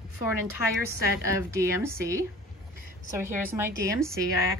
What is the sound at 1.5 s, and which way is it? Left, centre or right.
Speech, centre.